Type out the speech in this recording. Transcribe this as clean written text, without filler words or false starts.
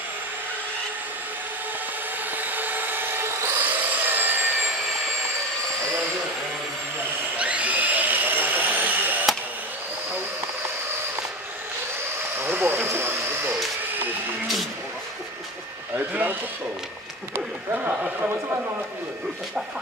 No hrbol, hrbol. A je to dál pod tou.